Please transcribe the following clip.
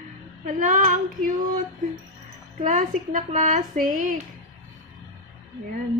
Hala, ang cute! Classic na classic. Ayan.